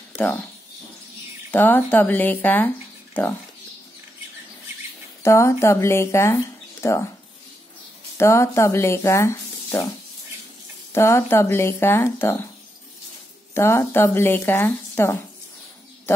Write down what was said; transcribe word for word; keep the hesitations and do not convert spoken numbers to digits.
त, त तबले का त, त तबले का त, त तबले का त, त तबले का त, त तबले का त।